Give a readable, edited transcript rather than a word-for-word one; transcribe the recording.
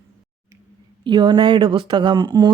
യോനായുടെ പുസ്തകം.